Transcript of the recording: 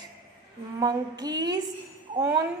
Monkeys on.